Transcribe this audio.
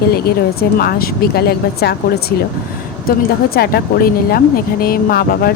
লেগে রয়েছে। মা বিকালে একবার চা করেছিল, তো আমি দেখো চাটা করে নিলাম। এখানে মা বাবার